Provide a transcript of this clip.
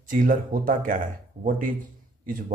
chiller होता क्या है, what is